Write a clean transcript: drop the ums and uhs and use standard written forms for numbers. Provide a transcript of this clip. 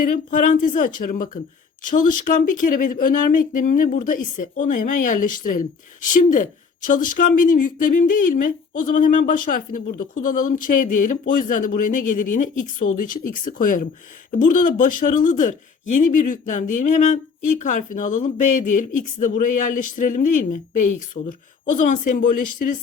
Parantezi açarım bakın. Çalışkan bir kere benim önerme eklemimle burada ise onu hemen yerleştirelim. Şimdi çalışkan benim yüklemim değil mi? O zaman hemen baş harfini burada kullanalım. Ç diyelim. O yüzden de buraya ne gelir yine? X olduğu için X'i koyarım. Burada da başarılıdır. Yeni bir yüklem değil mi? Hemen ilk harfini alalım. B diyelim. X'i de buraya yerleştirelim değil mi? BX olur. O zaman sembolleştirirse.